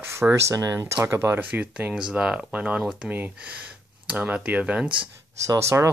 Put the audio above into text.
First, and then talk about a few things that went on with me at the event. So I'll start off.